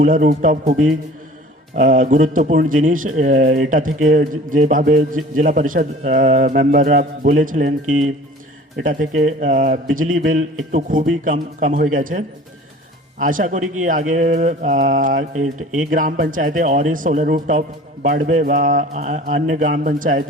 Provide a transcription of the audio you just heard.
Solar rooftop খুবই গুরুত্বপূর্ণ জিনিস। এটা থেকে যেভাবে জেলা পরিষদ মেম্বাররা বলেছিলেন কি এটা থেকে বিজলি বিল একটু খুবই কম কম হয়ে গেছে। আশা করি কি আগে এই গ্রাম পঞ্চায়েতে और সোলার রুফটপ বাড়বে বা অন্য গ্রাম পঞ্চায়েত।